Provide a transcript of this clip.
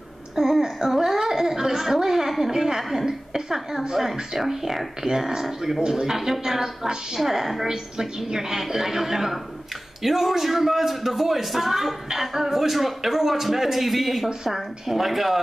What? What happened? What happened? It's not Sonic's still here. Good. Like an old lady. I don't know. Shut up. Is licking your head. I don't know. You know who she reminds me? The voice. The voice from, ever watch Mad TV? Beautiful song, Tails. Like,